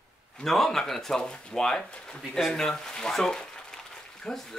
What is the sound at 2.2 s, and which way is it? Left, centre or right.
Speech, centre.